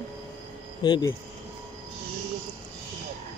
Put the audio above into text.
Maybe.